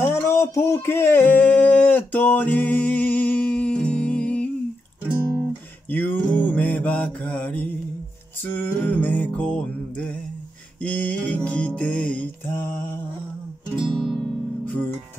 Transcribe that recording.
のポケットに夢ばかり詰め込んで生きていた。